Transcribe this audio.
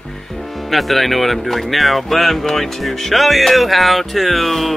Not that I know what I'm doing now, but I'm going to show you how to